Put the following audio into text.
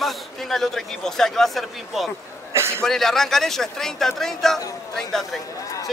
Más tenga el otro equipo, o sea que va a ser ping-pong. Si ponele, arrancan ellos, es 30-30, 30-30.